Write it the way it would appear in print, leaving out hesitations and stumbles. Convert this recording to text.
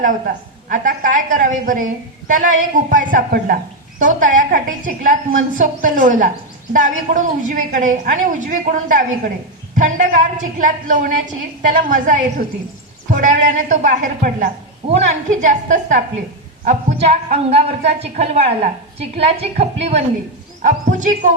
होता. आता काय करावे बरे? त्याला एक उपाय सापडला. तो तळ्याकाठी चिखलात मनसोक्त लोळला, डावीकडून उजवीकडे आणि उजवीकडून डावीकडे. थंडगार चिखलात लोळण्याची त्याला मजा येत होती. थोड्या वेळाने तो बाहेर पडला. ऊन आणखी जास्तच तापले. अप्पूच्या अंगावरचा चिखल वाळला. चिखलाची खपली बनली. अप्पूची.